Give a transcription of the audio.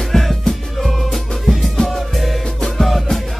Refilo, color raya.